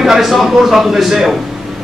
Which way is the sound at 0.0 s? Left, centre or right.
Centre.